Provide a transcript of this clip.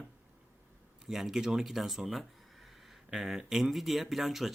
yani gece 12'den sonra Nvidia bilanço.